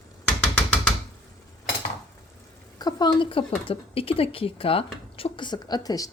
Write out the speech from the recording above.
Kapağını kapatıp 2 dakika çok kısık ateşte.